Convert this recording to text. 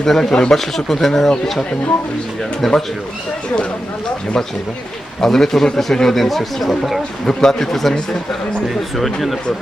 Директор, ви бачите, що контейнери опечатані? Не бачили? Не бачили, так? Але ви торгуєте сьогодні 11 числа, так? Ви платите за місце? Сьогодні не платив.